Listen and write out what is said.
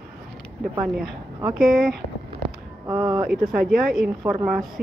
Depannya. Oke, itu saja informasi.